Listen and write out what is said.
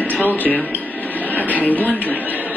I told you. Okay, one drink.